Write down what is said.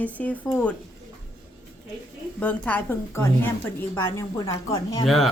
ซีฟู้ดเบิ่งทายเพิ่งก่อนแฮมเพิ่นอีกบาทหนึงพุ่นน่ะก่อนแฮม Yeah.